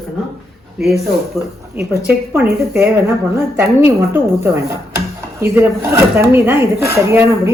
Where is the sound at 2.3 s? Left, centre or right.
Centre.